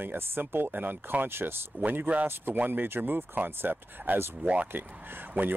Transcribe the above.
As simple and unconscious when you grasp the one major move concept as walking. When you